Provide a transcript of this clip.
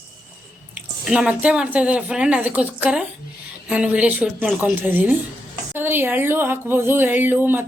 ನಮ್ಮ ಅತ್ತೆ ಮಾಡ್ತಾಯಿದ್ದಾರೆ ಫ್ರೆಂಡ್, ಅದಕ್ಕೋಸ್ಕರ ನಾನು ವಿಡಿಯೋ ಶೂಟ್ ಮಾಡ್ಕೊತಾ ಇದ್ದೀನಿ. ಯಾಕಂದರೆ ಎಳ್ಳು ಹಾಕ್ಬೋದು, ಎಳ್ಳು ಮತ್ತು.